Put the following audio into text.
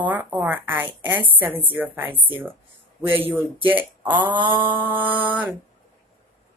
RRIS 7050, where you will get all.